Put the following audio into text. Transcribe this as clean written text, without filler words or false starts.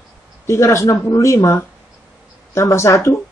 365 tambah 1.